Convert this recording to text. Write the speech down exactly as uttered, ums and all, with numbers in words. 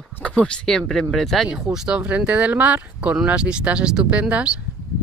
Como siempre en Bretaña. Y justo enfrente del mar, con unas vistas estupendas.